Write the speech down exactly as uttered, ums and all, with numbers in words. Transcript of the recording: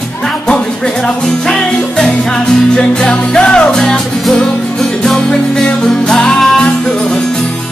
I won't regret, I wouldn't change a thing. I checked out the girls at the club, looking up whenever I could.